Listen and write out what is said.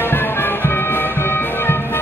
(no speech)